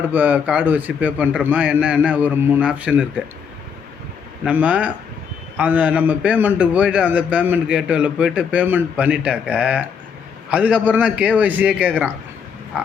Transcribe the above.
Card வச்சு பே பண்ணுறோமா, என்ன என்ன ஒரு மூணு ஆப்ஷன் இருக்குது. நம்ம பேமெண்ட்டுக்கு போய்ட்டு அந்த பேமெண்ட் கேட்வேல போய்ட்டு பேமெண்ட் பண்ணிட்டாக்க அதுக்கப்புறம் தான் கேஒய்சியே கேட்குறான்.